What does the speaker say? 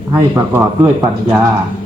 ให้ประกอบด้วยปัญญา